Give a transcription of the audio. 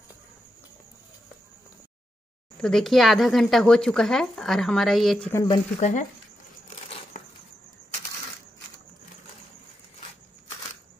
तो देखिए आधा घंटा हो चुका है और हमारा ये चिकन बन चुका है।